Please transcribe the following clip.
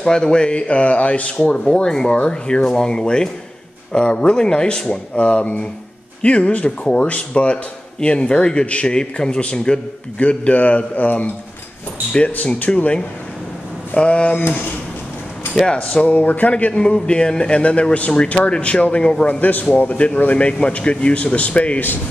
By the way, I scored a boring bar here along the way. Really nice one. Used, of course, but in very good shape. Comes with some good bits and tooling. Yeah, so we're kind of getting moved in, and then there was some retarded shelving over on this wall that didn't really make much good use of the space.